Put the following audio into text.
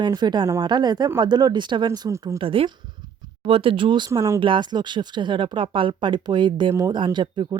Benefit అనమాట. లేకపోతే మధ్యలో డిస్టర్బెన్స్ ఉంటుంటుంది. కాకపోతే జ్యూస్ మనం గ్లాస్లోకి షిఫ్ట్ చేసేటప్పుడు ఆ పల్ప్ పడిపోయిద్దేమో అని చెప్పి కూడా.